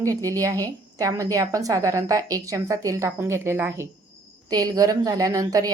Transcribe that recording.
घेतलेली आहे. त्यामध्ये आपण साधारणतः 1 चमचा तेल टाकून घेतलेला आहे. तेल गरम झाल्यानंतर.